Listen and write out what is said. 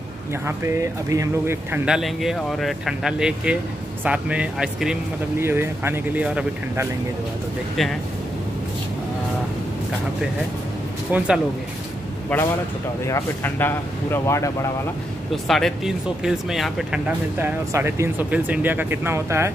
यहाँ पे अभी हम लोग एक ठंडा लेंगे और ठंडा लेके साथ में आइसक्रीम मतलब लिए हुए हैं खाने के लिए, और अभी ठंडा लेंगे जो है। तो देखते हैं कहाँ पे है, कौन सा लोगे, बड़ा वाला छोटा वाला। यहाँ पे ठंडा पूरा वार्ड है बड़ा वाला। तो 350 फिल्स में यहाँ पे ठंडा मिलता है और 350 फिल्स इंडिया का कितना होता है?